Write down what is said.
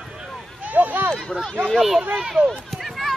Johan, Johan por dentro.